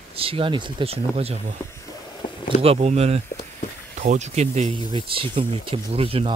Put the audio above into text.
시간이 있을 때 주는 거죠 뭐. 누가 보면은 더워 죽겠는데 이게 왜 지금 이렇게 물을 주나.